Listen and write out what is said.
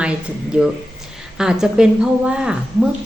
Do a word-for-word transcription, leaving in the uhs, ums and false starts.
ถึงเยอะ อาจจะเป็นเพราะว่าเมื่อ